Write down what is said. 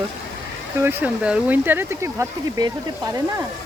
খুব সুন্দর। উইন্টারে তো কি ঘর থেকে বের হতে পারে না।